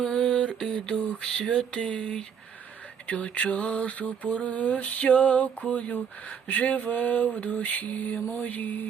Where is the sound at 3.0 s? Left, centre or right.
Left.